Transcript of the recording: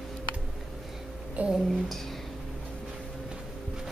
And.